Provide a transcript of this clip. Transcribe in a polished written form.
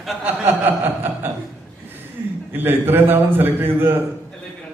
ഇല്ല, ഇത്രയും നാളും സെലക്ട് ചെയ്ത്.